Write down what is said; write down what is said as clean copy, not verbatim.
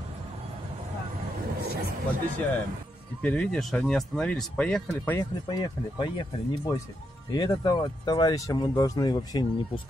Подъезжаем. Теперь видишь, они остановились. Поехали, поехали, поехали, поехали, не бойся. И этого товарища мы должны вообще не пускать.